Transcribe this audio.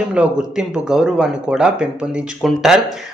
గుర్తింపు, గౌరవాన్ని కూడా పెంపొందించుకుంటారు.